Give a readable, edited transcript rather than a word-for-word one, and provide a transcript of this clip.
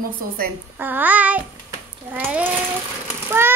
Muscles in. Alright. Ready?